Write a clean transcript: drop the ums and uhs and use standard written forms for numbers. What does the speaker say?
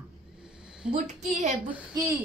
बुटकी है बुटकी।